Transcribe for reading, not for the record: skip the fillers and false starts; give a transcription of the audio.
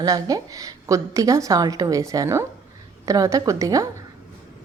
అలాగే కొద్దిగా సాల్ట్ వేసాను. తర్వాత కొద్దిగా